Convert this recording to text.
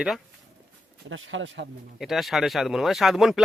এটা? এটা 7.5 মণ। এটা 7.5 মণ, মানে 7 মণ।